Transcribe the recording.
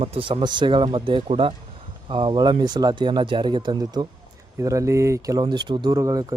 ಮತ್ತು ಸಮಸ್ಯೆಗಳ ಮಧ್ಯೆ ಕೂಡ ಒಳ ಮೀಸಲಾತಿಯನ್ನು ಜಾರಿಗೆ ತಂದಿತ್ತು. ಇದರಲ್ಲಿ ಕೆಲವೊಂದಿಷ್ಟು ದೂರುಗಳು.